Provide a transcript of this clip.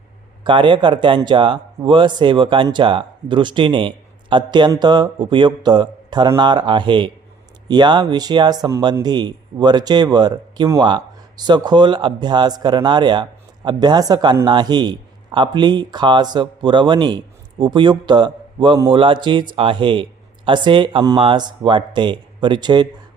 कार्यकर्त्यांच्या व सेवकांच्या दृष्टीने अत्यंत उपयुक्त ठरणार आहे. या विषयासंबंधी वरचेवर किंवा सखोल अभ्यास करणाऱ्या अभ्यासकांनाही आपली खास पुरवणी उपयुक्त व मोलाचीच आहे, असे आम्हास वाटते. परिच्छेद.